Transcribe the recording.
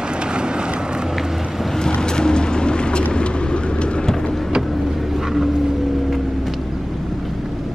(no speech)